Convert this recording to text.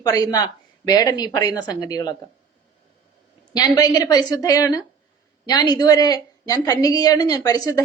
പറയുന്ന വേടൻ ഈ പറയുന്ന സംഗതികളൊക്കെ. ഞാൻ ഭയങ്കര പരിശുദ്ധയാണ്, ഞാൻ ഇതുവരെ ഞാൻ കന്യകയാണ്, ഞാൻ പരിശുദ്ധ.